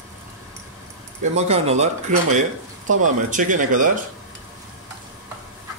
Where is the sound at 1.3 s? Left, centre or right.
Centre.